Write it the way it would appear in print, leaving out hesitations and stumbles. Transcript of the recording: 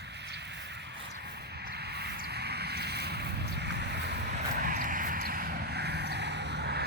(no speech)